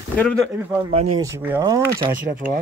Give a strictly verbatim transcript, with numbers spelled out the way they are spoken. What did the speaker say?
여러분들 에미판 많이 계시고요. 자, 시라프와.